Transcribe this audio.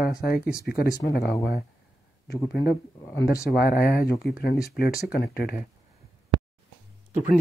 सा एक स्पीकर इसमें लगा हुआ है, जो कि फ्रेंड अब अंदर से वायर आया है, जो कि फ्रेंड इस प्लेट से कनेक्टेड है। तो फ्रेंड।